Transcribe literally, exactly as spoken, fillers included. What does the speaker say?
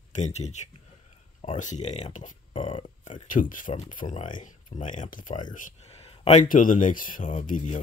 vintage R C A ampli-, uh, tubes from, for my, for my amplifiers. All right, until the next, uh, video.